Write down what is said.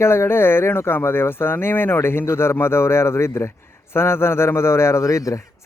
ಕೆಳಗಡೆ ರೇಣುಕಾಂಬ ದೇವಸ್ಥಾನ. ನೀವೇ ನೋಡಿ, ಹಿಂದೂ ಧರ್ಮದವರು ಯಾರಾದರೂ ಇದ್ದರೆ, ಸನಾತನ ಧರ್ಮದವರು ಯಾರಾದರೂ ಇದ್ದರೆ.